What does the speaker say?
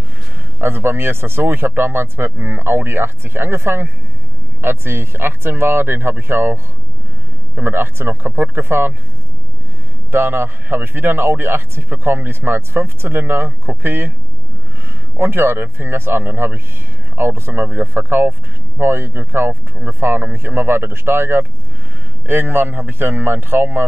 Also bei mir ist das so, ich habe damals mit dem Audi 80 angefangen. Als ich 18 war, den habe ich auch mit 18 noch kaputt gefahren. Danach habe ich wieder einen Audi 80 bekommen, diesmal als 5-Zylinder, Coupé. Und ja, dann fing das an. Dann habe ich Autos immer wieder verkauft, neu gekauft und gefahren und mich immer weiter gesteigert. Irgendwann habe ich dann meinen Traum mal